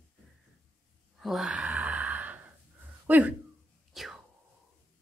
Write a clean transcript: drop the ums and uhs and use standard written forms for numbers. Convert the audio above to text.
와. 어휴.